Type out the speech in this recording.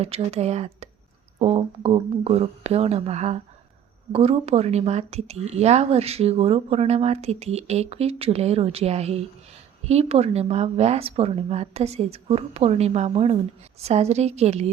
प्रचोदयात. ओम गुम गुरुभ्यो नमः. गुरुपौर्णिमा तिथी. यावर्षी गुरुपौर्णिमा तिथी 21 जुलै रोजी आहे. ही पौर्णिमा व्यास पौर्णिमा तसेच गुरुपौर्णिमा म्हणून साजरी केली.